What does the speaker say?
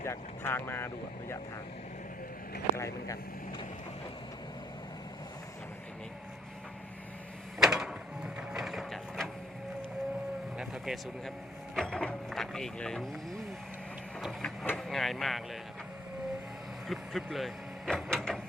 จากทางมาดูอะระยะทาง ไกลเหมือนกัน มาทีนี้ จัด และเท่าแกซุนครับ ตักเองเลยอู้ย ง่ายมากเลยครับ พลึบๆเลย